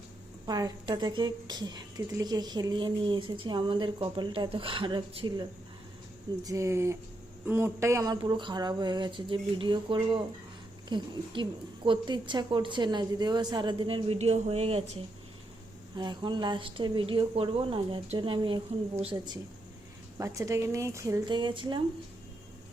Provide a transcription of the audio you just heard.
পার্কটা থেকে তিতলিকে খেলিয়ে নিয়ে এসেছি। আমাদের কপালটা এত খারাপ ছিল যে মুডটাই আমার পুরো খারাপ হয়ে গেছে, যে ভিডিও করব কি করতে ইচ্ছা করছে না, যদিও সারাদিনের ভিডিও হয়ে গেছে, আর এখন লাস্টে ভিডিও করব না, যার জন্য আমি এখন বসেছি। বাচ্চাটাকে নিয়ে খেলতে গেছিলাম।